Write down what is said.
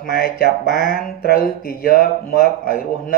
ខ្មែរចាប់បានត្រូវគេយកមកឲ្យរស់នៅ។